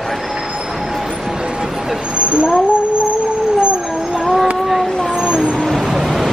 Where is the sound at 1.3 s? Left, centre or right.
Right.